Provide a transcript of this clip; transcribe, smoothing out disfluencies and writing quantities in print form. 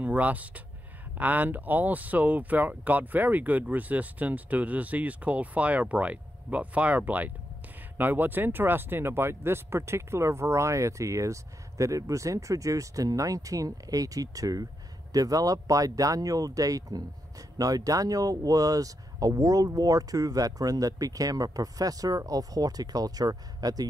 Rust, and also got very good resistance to a disease called fireblight. Now, what's interesting about this particular variety is that it was introduced in 1982, developed by Daniel Dayton. Now, Daniel was a World War II veteran that became a professor of horticulture at the